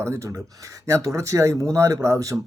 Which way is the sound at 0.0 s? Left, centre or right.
Right.